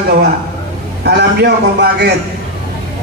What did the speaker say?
Gawa. Alam niyo kung bakit?